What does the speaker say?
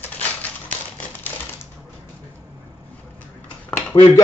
We've got